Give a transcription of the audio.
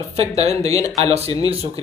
Perfectamente bien a los 100.000 suscriptores.